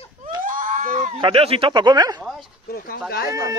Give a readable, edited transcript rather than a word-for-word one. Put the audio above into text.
Cadê os então? Pagou mesmo? Lógico. Colocar um gás na mão.